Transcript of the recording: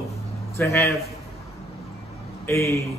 To have a